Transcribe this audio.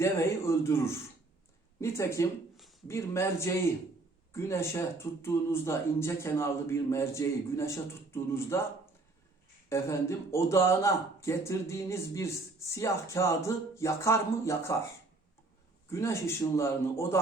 Deveyi öldürür. Nitekim bir merceği güneşe tuttuğunuzda, ince kenarlı bir merceği güneşe tuttuğunuzda efendim odağına getirdiğiniz bir siyah kağıdı yakar mı? Yakar. Güneş ışınlarını